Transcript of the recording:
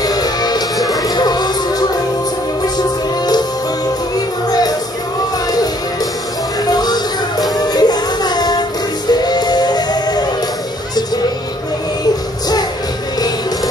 So bring your hopes and dreams and your wishes in. Will you keep the rest in your hand? So take me, take me.